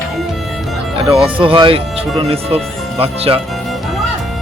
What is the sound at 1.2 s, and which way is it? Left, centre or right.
Speech, right.